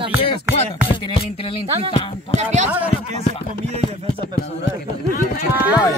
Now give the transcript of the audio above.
3, 4. Que es comida y defensa personal.